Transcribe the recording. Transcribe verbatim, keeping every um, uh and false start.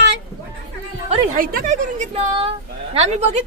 अरे ह्या इथं काय करून घेतलं? ह्या मी बघितलं.